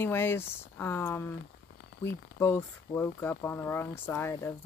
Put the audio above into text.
Anyways, we both woke up on the wrong side of